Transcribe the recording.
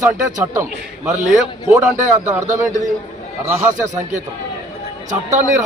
అంటే చట్టం, మరి కోడ్ అంటే అర్థం ఏంటిది? రహస్య సంకేతం. చట్టాన్ని.